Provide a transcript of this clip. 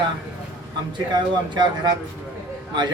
आमचे काय हो, आमच्या घरात माझ्या.